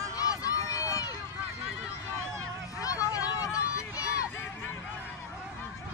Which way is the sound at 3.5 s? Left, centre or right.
Left.